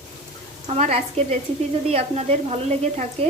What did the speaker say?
আমার আজকের রেসিপি যদি আপনাদের ভালো লেগে থাকে।